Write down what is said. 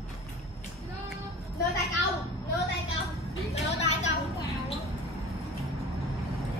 Nơ tay công, nơ tay công, nơ tay công.